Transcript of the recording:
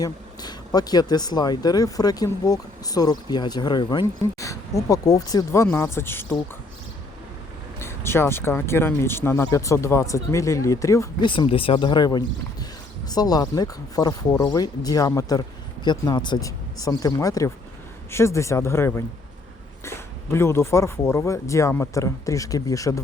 Пакети слайдери Фрекен Бок 45 гривень. В упаковці 12 штук. Чашка керамічна на 520 мл 80 гривень. Салатник фарфоровий, діаметр 15 см 60 гривень. Блюдо фарфорове, діаметр трішки більше.